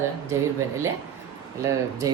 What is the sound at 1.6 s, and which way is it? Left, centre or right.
Speech, centre.